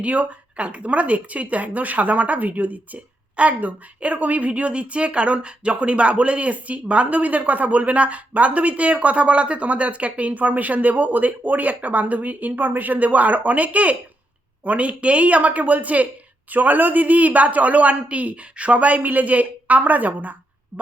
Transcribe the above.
Video কালকে তোমরা দেখছোই তো, একদম সাদামাটা ভিডিও দিচ্ছে, একদম এরকমই ভিডিও দিচ্ছে। কারণ যখনই বা বলে দিয়ে এসেছি বান্ধবীদের কথা বলবে না, বান্ধবীদের কথা বলাতে তোমাদের আজকে একটা ইনফরমেশান দেবো, ওরই একটা বান্ধবীর ইনফরমেশান দেবো। আর অনেকেই আমাকে বলছে চলো দিদি বা চলো আন্টি সবাই মিলে যে, আমরা যাব না।